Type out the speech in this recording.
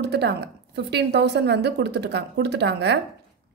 கொடுத்துட்டாங்க. 15,000 வந்து கொடுத்துட்டாங்க.